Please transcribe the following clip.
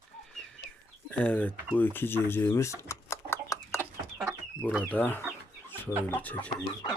Evet, bu iki civcivimiz burada. Şöyle çekeyim.